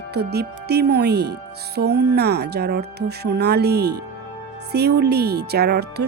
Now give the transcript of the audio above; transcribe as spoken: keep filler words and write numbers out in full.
অর্থ দীপ্তিময়ী। সৌনা, যার অর্থ সোনালি। শিউলি, যার অর্থ।